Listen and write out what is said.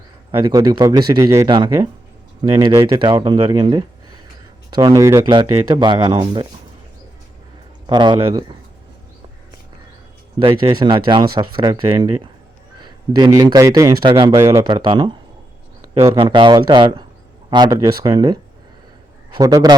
అది కొద్దిగా పబ్లిసిటీ చేయడానికి నేను ఇదైతే తేవటం జరిగింది. చూడండి, వీడియో క్లారిటీ అయితే బాగానే ఉంది, పర్వాలేదు. దయచేసి నా ఛానల్ సబ్స్క్రైబ్ చేయండి. దీని లింక్ అయితే ఇన్స్టాగ్రామ్ బయోలో పెడతాను, ఎవరికైనా కావాలంటే ఆర్డర్ చేసుకోండి. ఫోటోగ్రాఫ్.